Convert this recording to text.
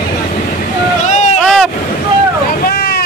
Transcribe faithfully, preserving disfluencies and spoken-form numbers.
Up!